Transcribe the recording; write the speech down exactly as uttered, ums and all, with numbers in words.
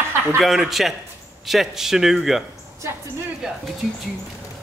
We're going to Chat Chattanooga. Chattanooga.